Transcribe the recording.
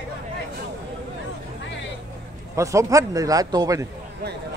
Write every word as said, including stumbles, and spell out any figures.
ผสมพันธุ์ในหลายตัวไปนี่